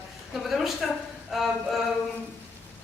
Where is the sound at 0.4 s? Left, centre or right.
Centre.